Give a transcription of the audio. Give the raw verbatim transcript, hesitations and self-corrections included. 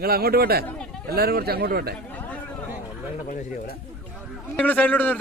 നിങ്ങൾ അങ്ങോട്ട് പോട്ടെ, എല്ലാവരും കുറച്ച് അങ്ങോട്ട് പോട്ടെ. എല്ലാവരും പറഞ്ഞാൽ ശരിയാവില്ല. നിങ്ങൾ സൈഡിലോട്ട്.